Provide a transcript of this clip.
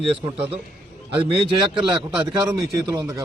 చేసుకుంటుందో అది మేము చేయక్కర్ లేకుండా అధికారం మీ చేతిలో ఉంది.